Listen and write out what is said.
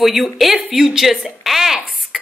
For you if you just ask.